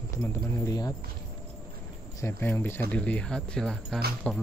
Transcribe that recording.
Teman-teman lihat, siapa yang bisa dilihat silahkan komen.